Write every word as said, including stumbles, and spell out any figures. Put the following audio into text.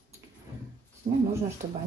Мне нужно, чтобы